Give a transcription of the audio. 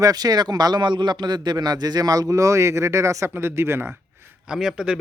ব্যবসায়ী এরকম ভালো মালগুলো আপনাদের দেবে না, যে যে মালগুলো এ গ্রেডের আছে আপনাদের দিবে না। আমি আপনাদের।